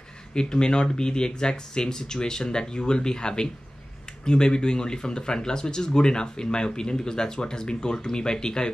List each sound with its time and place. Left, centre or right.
0.3 s speech: left